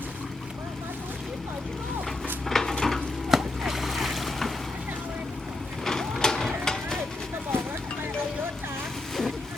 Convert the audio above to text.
มาดูที่หน่อยพี่ลูก พี่ก็บอกแล้วทำไมเอาเยอะจัง